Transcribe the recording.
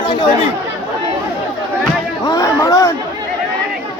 হ্যাঁ, মারেন।